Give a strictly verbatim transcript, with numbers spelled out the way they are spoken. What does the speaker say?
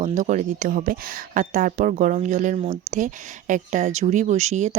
বন্ধ করে দিতে হবে। আর তারপর গরম জলের মধ্যে একটা ঝুড়ি বসিয়ে।